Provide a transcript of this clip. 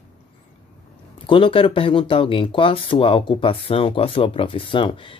Quando eu quero perguntar a alguém qual a sua ocupação, qual a sua profissão,